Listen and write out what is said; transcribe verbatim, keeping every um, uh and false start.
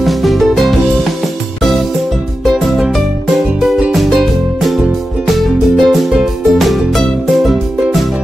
(no speech)